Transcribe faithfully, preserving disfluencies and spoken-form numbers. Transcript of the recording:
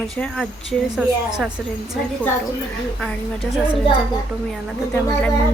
माझे आज्जे सास सासऱ्यांचे फोटो आणि माझ्या सासऱ्यांचा फोटो मिळाला, तर त्या म्हटल्या मग.